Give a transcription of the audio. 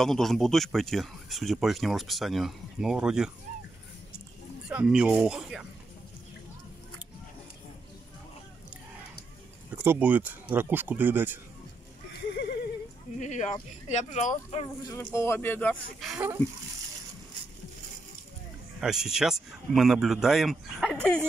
Давно должен был дождь пойти, судя по их расписанию, но вроде мило. А кто будет ракушку доедать? Я, пожалуй, откажусь от такого обеда. А сейчас мы наблюдаем.